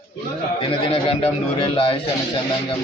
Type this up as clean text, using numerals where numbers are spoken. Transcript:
దినదిన గండం నూరేళ్ళ ఆయుష్ చందంగా.